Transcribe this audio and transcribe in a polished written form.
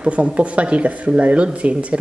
Fa un po' fatica a frullare lo zenzero.